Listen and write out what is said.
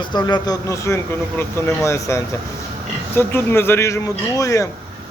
Виставляти одну свинку, ну просто немає сенсу. Це тут ми заріжемо двоє.